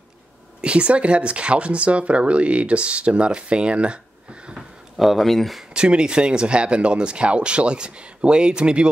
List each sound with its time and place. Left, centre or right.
0.6 s speech: right
4.9 s speech: centre
5.6 s speech: centre